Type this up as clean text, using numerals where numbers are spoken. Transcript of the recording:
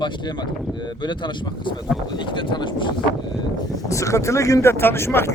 Başlayamadım. Böyle tanışmak kısmet oldu. İyi ki de tanışmışız. Sıkıntılı günde tanışmak.